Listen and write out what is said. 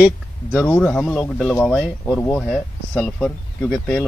एक जरूर हम लोग डलवाएं और वो है सल्फर, क्योंकि तेल।